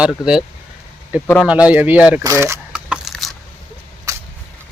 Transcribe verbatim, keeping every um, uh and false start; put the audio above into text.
இருக்குது. டிப்பரும் நல்லா ஹெவியாக இருக்குது.